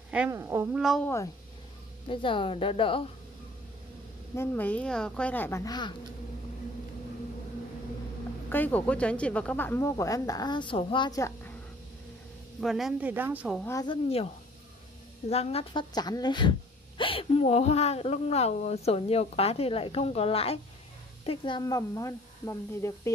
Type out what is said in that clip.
Em ốm lâu rồi, bây giờ đỡ đỡ nên mới quay lại bán hàng. Cây của cô chú anh chị và các bạn mua của em đã sổ hoa chưa ạ? Vườn em thì đang sổ hoa rất nhiều, ra ngắt phát chán lên. Mùa hoa lúc nào sổ nhiều quá thì lại không có lãi, thích ra mầm hơn, mầm thì được tiền.